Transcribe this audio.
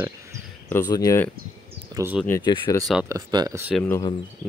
Rozhodně, rozhodně těch 60 fps je mnohem,